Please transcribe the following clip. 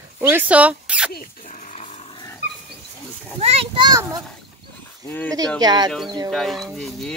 Urso. Mãe, toma. Obrigada, meu anjo.